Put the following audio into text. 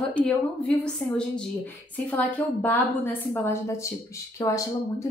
E eu não vivo sem hoje em dia. Sem falar que eu babo nessa embalagem da Tipos, que eu acho ela muito